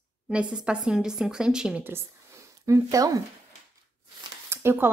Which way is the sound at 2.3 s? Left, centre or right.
Right.